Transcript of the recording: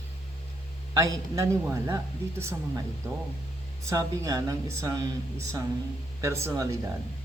ay naniwala dito sa mga ito. Sabi nga ng isang personalidad.